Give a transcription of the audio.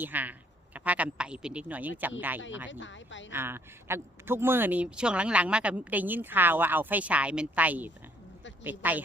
5 ก็พากันไปเป็นเด็กน้อยยังจำได้เนาะค่ะนี่ แล้วทุกมื้อนี่ช่วงหลังๆมาก็ได้ยินข่าวว่าเอาไฟฉายแม่นไต่ ไปไต่